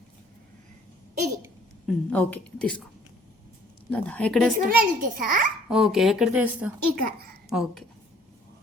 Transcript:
ఇది. ఓకే, తీసుకో దాదా. ఎక్కడ వేస్తావు? తీసా. ఓకే, ఎక్కడ తెస్తావు? ఇక్కడ. ఓకే.